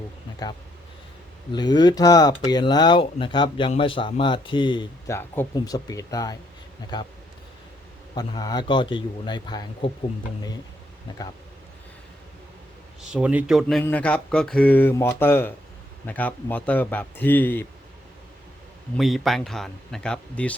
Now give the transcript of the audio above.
นะครับ หรือถ้าเปลี่ยนแล้วนะครับยังไม่สามารถที่จะควบคุม speed ได้นะครับ ปัญหาก็จะอยู่ในแผงควบคุมตรงนี้นะครับ ส่วนอีกจุดหนึ่งนะครับก็คือมอเตอร์นะครับมอเตอร์แบบที่มีแปรงถ่านนะครับ